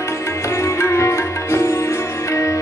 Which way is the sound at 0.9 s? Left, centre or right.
Left.